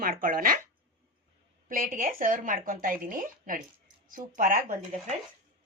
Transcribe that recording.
ಮಾಡ್ಕೊಳ್ಳೋಣ. ಪ್ಲೇಟ್ಗೆ ಸರ್ವ್ ಮಾಡ್ಕೊತಾ ಇದ್ದೀನಿ ನೋಡಿ, ಸೂಪರಾಗಿ ಬಂದಿದೆ ಫ್ರೆಂಡ್ಸ್.